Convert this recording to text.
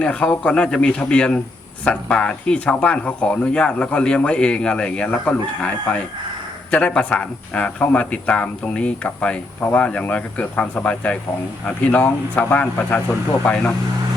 เนี่ยเขาก็น่าจะมีทะเบียนสัตว์ป่าที่ชาวบ้านเขาขออนุญาตแล้วก็เลี้ยงไว้เองอะไรอย่างเงี้ยแล้วก็หลุดหายไป จะได้ประสานเข้ามาติดตามตรงนี้กลับไป เพราะว่าอย่างน้อยก็เกิดความสบายใจของพี่น้องชาวบ้านประชาชนทั่วไปเนาะ